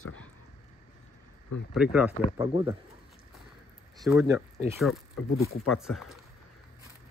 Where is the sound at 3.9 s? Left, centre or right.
Centre.